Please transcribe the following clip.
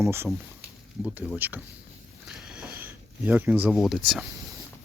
Бонусом бутилочка. Як він заводиться?